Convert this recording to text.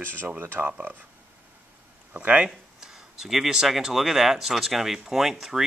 Over the top of. Okay? So give you a second to look at that. So it's going to be 0.3.